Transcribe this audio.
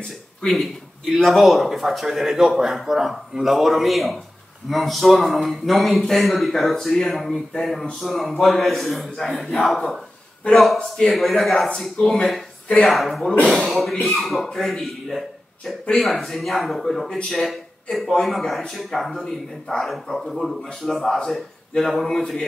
Quindi il lavoro che faccio vedere dopo è ancora un lavoro mio, non mi intendo di carrozzeria, non mi intendo, non voglio essere un designer di auto, però spiego ai ragazzi come creare un volume automobilistico credibile, cioè prima disegnando quello che c'è e poi magari cercando di inventare un proprio volume sulla base della volumetria.